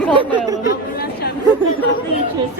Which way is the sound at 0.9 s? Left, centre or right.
Left.